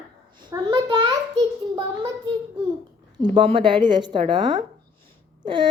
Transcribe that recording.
బొమ్మ డాడీ తెస్తాడా?